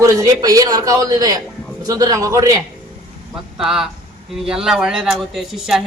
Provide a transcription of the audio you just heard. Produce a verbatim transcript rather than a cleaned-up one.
ಗುರುಜ್ರಿಪ್ಪ, ಏನ್ ವರ್ಕ್ ಆಗಲ್ದಿದೆ ಬಸವಂತರ, ನಮ್ಗೆ ಕೊಡ್ರಿ. ಭಕ್ತ, ನಿನಗೆಲ್ಲ ಒಳ್ಳೇದಾಗುತ್ತೆ ಶಿಷ್ಯ.